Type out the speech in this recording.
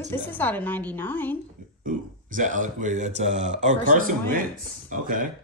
This is out of 99. Ooh, is that, wait, that's oh, Carson Wentz. Okay.